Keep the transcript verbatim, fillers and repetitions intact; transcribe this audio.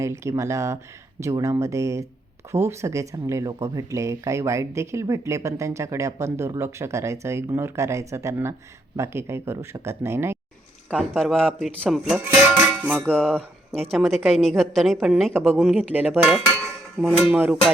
की मला जीवनामध्ये खूप सगळे चांगले लोक भेटले, काही वाईट देखील भेटले, पण त्यांच्याकडे आपण दुर्लक्ष करायचं, इग्नोर करायचं त्यांना, बाकी काही करू शकत नाही. नाही, काल परवा पीठ संपलं, मग याच्यामध्ये काही निघत तर नाही, पण नाही का बघून घेतलेलं बरं, म्हणून मग रुपा.